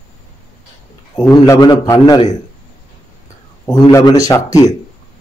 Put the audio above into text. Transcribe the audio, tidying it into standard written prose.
ඔවුන් ලබන පන්නරය, ඔවුන් ලබන ශක්තිය.